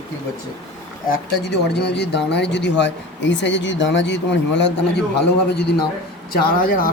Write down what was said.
বিক্রি করছে। একটা যদি অরিজিনাল যদি দানায় যদি হয়, এই সাইজের যদি দানা যদি তোমার হিমালয়ের দানা যদি ভালোভাবে যদি নাও, 4000।